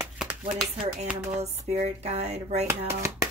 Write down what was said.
What is her animal spirit guide right now?